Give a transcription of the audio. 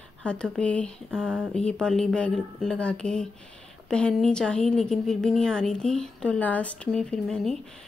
हाथों पे ये पॉली बैग लगा के पहननी चाहिए, लेकिन फिर भी नहीं आ रही थी। तो लास्ट में फिर मैंने